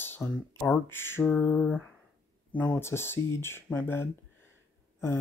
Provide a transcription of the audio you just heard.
An archer. No, it's a siege. My bad.